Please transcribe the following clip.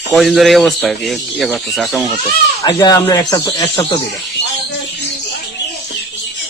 কয়দিন ধরে এই অবস্থা, ইয়ে করতেছে, আক্রমণ করতেছে? আজ আমরা এক সপ্তাহ দিলাম।